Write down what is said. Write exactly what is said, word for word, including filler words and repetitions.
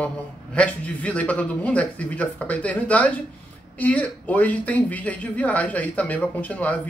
resto de vida aí pra todo mundo, né? Que esse vídeo vai ficar pra eternidade. E hoje tem vídeo aí de viagem aí também, vai continuar.